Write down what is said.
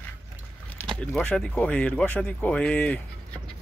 Ele gosta de correr, ele gosta de correr.